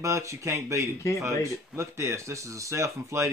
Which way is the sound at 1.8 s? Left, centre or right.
Right.